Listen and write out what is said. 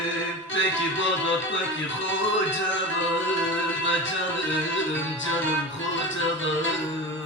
Peki Bağdat'taki hocalar da canım canım hocalar.